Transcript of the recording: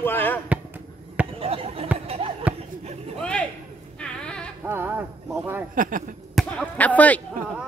Hả? 1-2. Áp phê.